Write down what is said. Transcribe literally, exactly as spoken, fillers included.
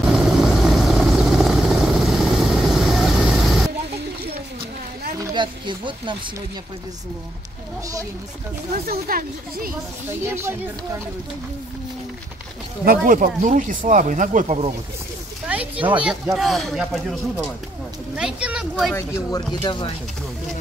Ребятки, вот нам сегодня повезло. Вообще не сказать. Просто вот так В настоящем вертолете. Ногой, ну руки слабые, ногой попробуй. Давай, я, я, я, я подержу, давай. Давай, Дайте ногой. Давай, Георгий, давай.